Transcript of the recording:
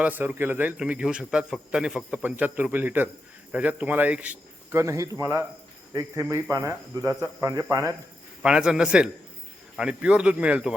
सर्व केलं जाईल. तुम्ही घेऊ शकतात फक्त आणि फक्त 75 रुपये लिटर. त्याच्यात तुम्हाला एक कणही, तुम्हाला एक थेंबही दुधाचा म्हणजे पाण्याचा नसेल आणि प्युअर दूध मिळेल तुम्हाला.